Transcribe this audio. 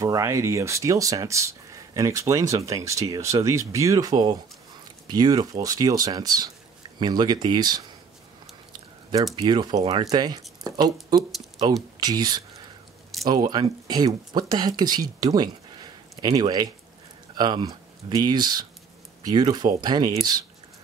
Variety of steel cents and explain some things to you. So these beautiful, beautiful steel cents, I mean, look at these. They're beautiful, aren't they? Oh, oop, oh, geez. Oh, hey, what the heck is he doing? Anyway, these beautiful pennies.